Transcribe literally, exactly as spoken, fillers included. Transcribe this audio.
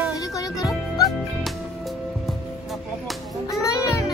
करो करो।